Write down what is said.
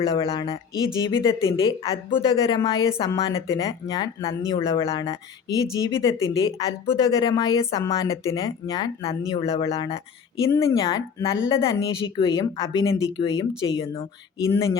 ഉള്ളവളാണ്. ഈ ജീവിതത്തിന്റെ അത്ഭുതകരമായ സമ്മാനത്തിന് ഞാൻ നന്ദിയുള്ളവളാണ്. ഈ ജീവിതത്തിന്റെ അത്ഭുതകരമായ സമ്മാനത്തിന് ഞാൻ നന്ദിയുള്ളവളാണ്. ഇന്ന് ഞാൻ നല്ലത് അന്വേഷിക്കുകയും അഭിനന്ദിക്കുകയും ചെയ്യുന്നു. ഇന്ന്.